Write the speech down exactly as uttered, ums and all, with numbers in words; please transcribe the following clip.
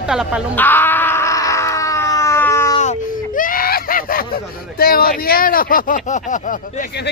La paloma. ¡Ah! ¡Te jodieron!